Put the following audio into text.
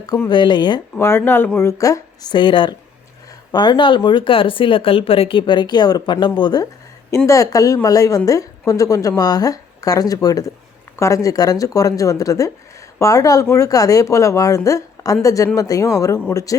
வேலையை வாழ்நாள் முழுக்க செய்கிறார். வாழ்நாள் முழுக்க அரிசியில் கல் பிறக்கி பிறக்கி அவர் பண்ணும்போது இந்த கல் மலை வந்து கொஞ்சம் கொஞ்சமாக கரைஞ்சி போயிடுது. கரைஞ்சி கரைஞ்சி குறைஞ்சி வந்துடுது. வாழ்நாள் முழுக்க அதே போல் வாழ்ந்து அந்த ஜென்மத்தையும் அவர் முடித்து.